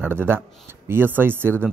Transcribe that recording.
ನಡೆದಿದೆ. ಪಿಎಸ್ಐ ಸೇರಿದಂತೆ.